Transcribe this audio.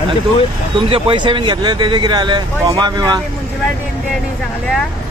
आनी तुमचे पयशे बीन घेतले तेजे कितें जाले फॉर्मा बिमा? मुन्सिपालिटीन तेणी सांगल्या.